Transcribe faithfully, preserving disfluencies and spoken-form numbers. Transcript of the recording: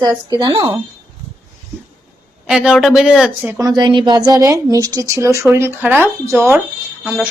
আজকে জানো এগারোটা বেজে যাচ্ছে, এখনো যায়নি বাজারে। মিষ্টি ছিল, শরীর খারাপ, জ্বর। আমরা।